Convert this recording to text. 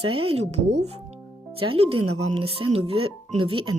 Це любов. Ця людина вам несе нові.